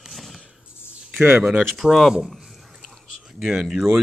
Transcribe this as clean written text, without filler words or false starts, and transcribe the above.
Okay, my next problem. Again, you're always